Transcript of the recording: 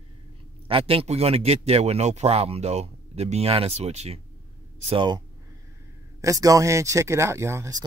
I think we're going to get there with no problem, though, to be honest with you. So let's go ahead and check it out, y'all. Let's go.